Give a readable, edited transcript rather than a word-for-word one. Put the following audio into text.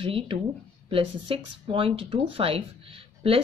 32 plus 6.25 plus.